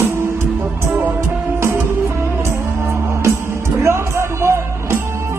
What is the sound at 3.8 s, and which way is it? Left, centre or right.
Music, right.